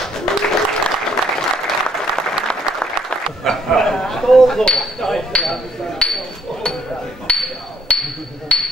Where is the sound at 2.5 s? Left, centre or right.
Left.